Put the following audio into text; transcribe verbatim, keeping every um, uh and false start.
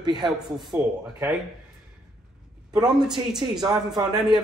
Be helpful for, okay? But on the T Ts, I haven't found any